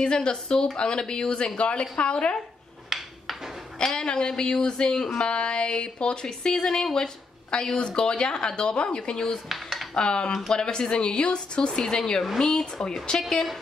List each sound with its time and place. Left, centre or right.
0.0 s a woman's voice: left
2.9 s a sound: centre
3.7 s a woman's voice: centre
9.5 s cutlery: centre
9.9 s a woman's voice: left
13.3 s a woman's voice: centre